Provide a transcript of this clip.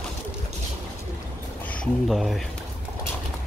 Ушундай.